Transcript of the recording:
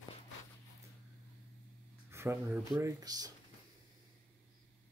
Front and rear brakes.